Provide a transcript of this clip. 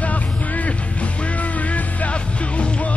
We will reach out to.